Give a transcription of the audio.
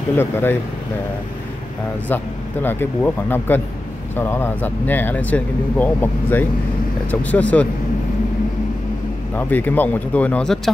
Cái lực ở đây để giặt, tức là cái búa khoảng 5 cân, sau đó là giặt nhẹ lên trên cái miếng gỗ bọc giấy để chống xước sơn. Đó, vì cái mộng của chúng tôi nó rất chắc.